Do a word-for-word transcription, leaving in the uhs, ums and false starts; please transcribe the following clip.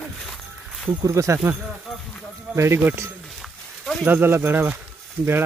कुकुरको साथमा भेडी गोठ, जलजला भेडा भेडा।